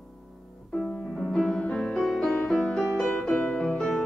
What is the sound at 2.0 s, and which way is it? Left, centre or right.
Music, centre.